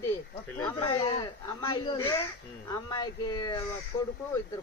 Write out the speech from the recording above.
అమ్మాయి ఉంది. అమ్మాయికి ఒక కొడుకు, ఇద్దరు.